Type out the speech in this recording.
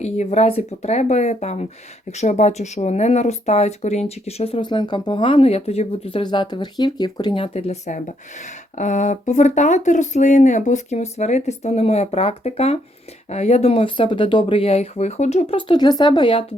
І в разі потреби, там, якщо я бачу, що не наростають корінчики, щось рослинкам погано, я тоді буду зрізати верхівки і вкоріняти для себе. Повертати рослини або з кимось сваритись, то не моя практика. Я думаю, все буде добре, я їх виходжу. Просто для себе я